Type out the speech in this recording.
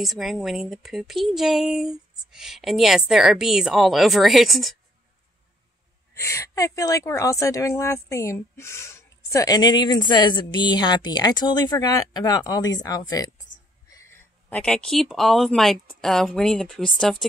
He's wearing Winnie the Pooh PJs. And yes, there are bees all over it. I feel like we're also doing last theme. So, and it even says, be happy. I totally forgot about all these outfits. Like, I keep all of my Winnie the Pooh stuff together.